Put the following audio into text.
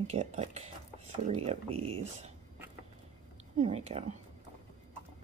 Get like 3 of these. There we go.